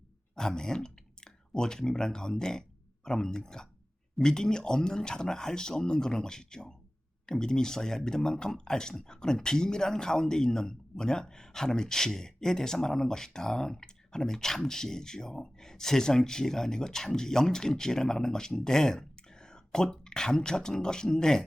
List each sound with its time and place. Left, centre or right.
0.3 s speech: centre